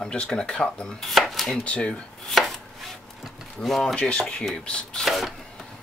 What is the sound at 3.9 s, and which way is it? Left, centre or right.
Speech, centre.